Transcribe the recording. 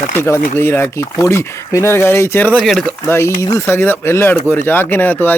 തട്ടിക്കളഞ്ഞ് ക്ലീനാക്കി പൊടി. പിന്നെ ഒരു കാര്യം, ഈ ചെറുതൊക്കെ എടുക്കും. ദാ ഈ ഇത് സഹിതം എല്ലാം എടുക്കും. ഒരു ചാക്കിനകത്ത്.